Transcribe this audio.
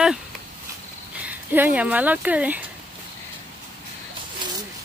Giờ nhà mà lo cái này.